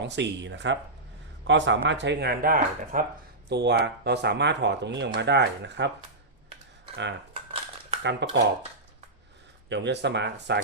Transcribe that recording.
24 นะครับ ก็สามารถใช้งานได้นะครับ ตัวเราสามารถถอดตรงนี้ออกมาได้นะครับ การประกอบ เดี๋ยวผมจะสา